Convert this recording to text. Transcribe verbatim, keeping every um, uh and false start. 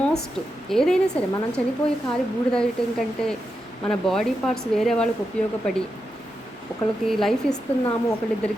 Almost ఏదైనా సరే మనం చనిపోయి కాలి బూడిదయ్యటం కంటే మన బాడీ పార్ట్స్ వేరే వాళ్ళకి ఉపయోగపడి ఒకరికి లైఫ్ ఇస్తున్నాము, ఒకళ్ళిద్దరికి.